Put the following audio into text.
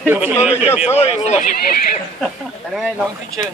Jdeme na klíče.